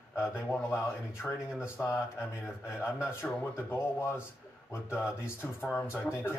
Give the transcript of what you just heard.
They won't allow any trading in the stock. I mean, I'm not sure what the goal was with these two firms. I think.